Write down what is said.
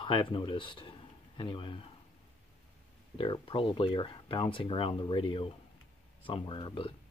I've noticed. Anyway, they're probably bouncing around the radio somewhere, but.